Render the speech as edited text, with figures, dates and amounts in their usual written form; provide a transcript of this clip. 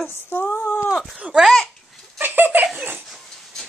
Stop. Rat!